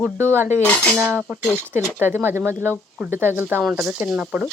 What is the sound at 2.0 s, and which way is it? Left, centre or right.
Speech, right.